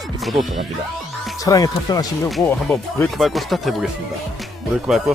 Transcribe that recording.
스티커도 들어갑니다. 차량에 탑승하시려고 한번 브레이크 밟고 스타트 해보겠습니다. 브레이크 밟고.